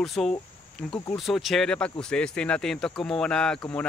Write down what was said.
Un concurso chévere para que ustedes estén atentos cómo van a